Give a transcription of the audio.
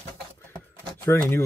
Is there any new